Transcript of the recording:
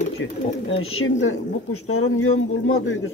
Şimdi bu kuşların yön bulma duygusu.